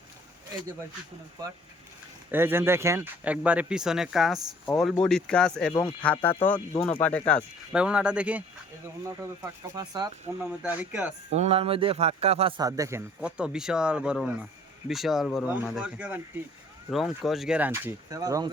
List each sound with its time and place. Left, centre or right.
2.3 s speech: centre
10.4 s speech: centre
11.3 s speech: right